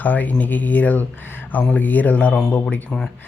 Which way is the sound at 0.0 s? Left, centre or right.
Left.